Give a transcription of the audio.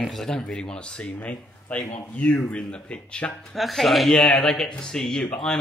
Because they don't really want to see me. They want you in the picture. Okay. So yeah, they get to see you. But I'm